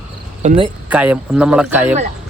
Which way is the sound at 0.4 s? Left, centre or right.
Right.